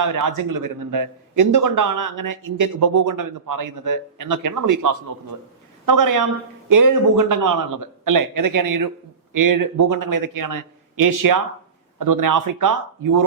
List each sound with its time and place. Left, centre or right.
0.3 s a man's voice: right